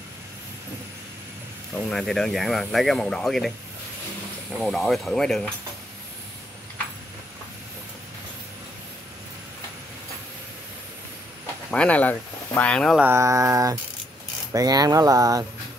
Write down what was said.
Con này thì đơn giản rồi, lấy cái màu đỏ kia đi, cái màu đỏ thì thử mấy đường này. Máy này là bàn nó là bề ngang nó là.